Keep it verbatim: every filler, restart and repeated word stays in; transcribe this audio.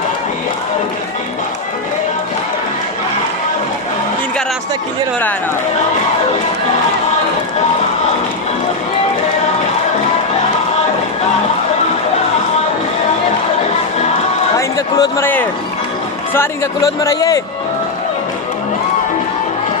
इनका रास्ता क्लियर हो रहा है ना। भाई इनका क्लोज में रहिए सर, इनका क्लोज में रहिए।